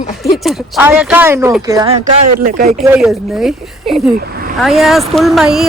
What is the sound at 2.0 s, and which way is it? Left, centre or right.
Speech, right.